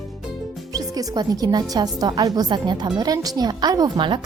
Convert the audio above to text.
Wszystkie składniki na ciasto albo zagniatamy ręcznie, albo w.